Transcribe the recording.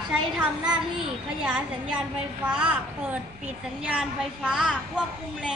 ใช้ทำหน้าที่ขยายสัญญาณไฟฟ้า เปิดปิดสัญญาณไฟฟ้า ควบคุมแรง